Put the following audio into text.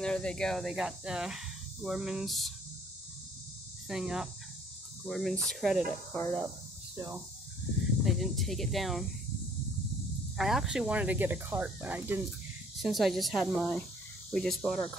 There they go. They got the Gordmans thing up. Gordmans credit card up still. They didn't take it down. I actually wanted to get a cart, but I didn't, since I just had my, we just bought our